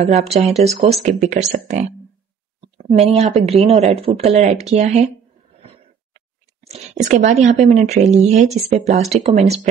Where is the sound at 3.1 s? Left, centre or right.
Right.